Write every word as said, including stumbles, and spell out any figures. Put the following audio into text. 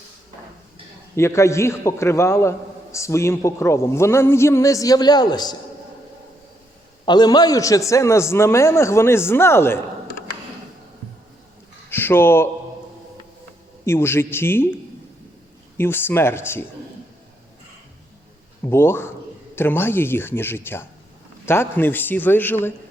Яка їх покривала своїм покровом. Вона їм не з'являлася. Але, маючи це на знаменах, вони знали, що і в житті, і в смерті Бог тримає їхнє життя. Так, не всі вижили.